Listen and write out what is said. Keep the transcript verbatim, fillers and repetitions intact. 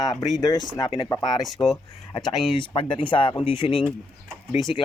Breeders na pinagpapares ko. At saka yung pagdating sa conditioning, basic.